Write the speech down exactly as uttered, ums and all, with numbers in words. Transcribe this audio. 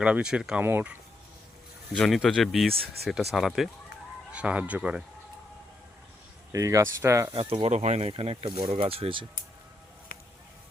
বিছের কামড় জনিত যে বিষ, সেটা সারাতে সাহায্য করে। এই গাছটা এত বড় হয় না, এখানে একটা বড় গাছ হয়েছে।